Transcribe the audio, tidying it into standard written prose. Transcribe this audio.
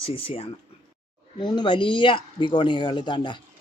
cc ആണ്. 3 വലിയ ബിഗോണിയകൾ ഇതാണ്ട.